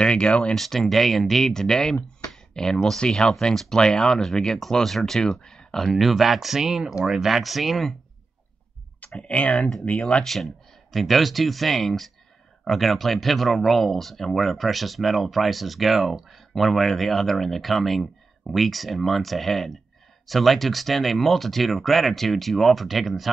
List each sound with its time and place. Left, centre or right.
0.0 s speech: left
0.6 s speech: centre
5.4 s a sound: centre
5.9 s speech: centre
7.2 s speech: centre
9.1 s speech: left
10.2 s speech: centre